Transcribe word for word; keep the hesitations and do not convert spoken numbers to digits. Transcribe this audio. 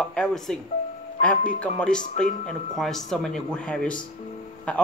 Everything. I have become more disciplined and acquired so many good habits. I.